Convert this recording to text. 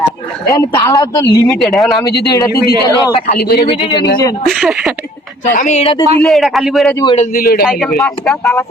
এখন তালা তো লিমিটেড। এখন আমি যদি এটাতে দিই তাহলে একটা খালি করে দিতেছে না। আমি এটাতে দিলে এটা খালি করে দিব, এটাতে দিলে এটা খালি করে। পাঁচটা তালা।